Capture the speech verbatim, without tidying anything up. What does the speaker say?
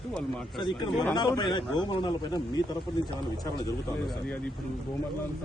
వాళ్ళు సార్, ఇక్కడ మాట్లాడుతున్నారు. మరణాలపైన, గోమరణాలపైన మీ తరపు నుంచి ఏమైనా విచారణ జరుగుతుందా సార్? అది అది ఇప్పుడు గోమరణాలకు.